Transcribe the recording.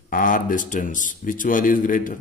R distance, which value is greater?